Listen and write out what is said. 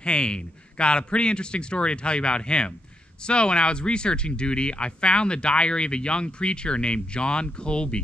Paine. Got a pretty interesting story to tell you about him. So when I was researching Doody, I found the diary of a young preacher named John Colby.